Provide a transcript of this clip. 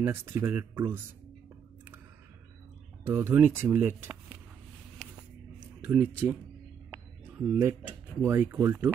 Minus three bracket close. তো ধরে নিচ্ছি আমি লেট, ধরে নিচ্ছি let y equal to.